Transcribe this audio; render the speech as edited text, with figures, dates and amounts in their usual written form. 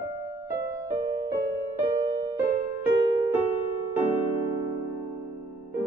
(no speech)